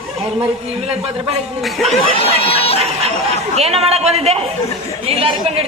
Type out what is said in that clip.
ಯಾರ್ ಮರಿತಿ ವಿಲನ್ ಪಾತ್ರ ಬೇಡ. ಏನ ಮಾಡಕ್ ಬಂದಿದ್ದೆ? ಈಗ ಲಾರಿ.